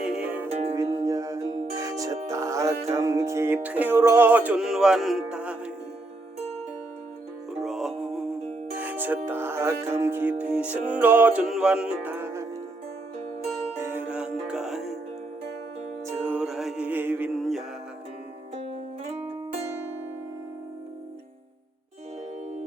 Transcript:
วิญญาณชะตากรรมขีดให้รอจนวันตาย รอ ชะตากรรมขีดให้ฉันรอจนวันตาย แต่ร่างกาย จะไร้วิญญาณ